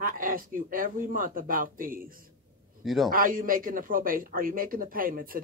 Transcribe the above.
I ask you every month about these. You don't. Are you making the probation? Are you making the payment?